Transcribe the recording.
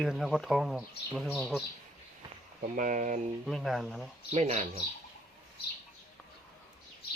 ดือนครับเขาท้องครับรู้สึกว่าเขา ประมาณ ไม่นานแล้วเนาะ ไม่นานครับ